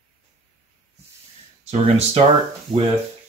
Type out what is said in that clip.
So we're going to start with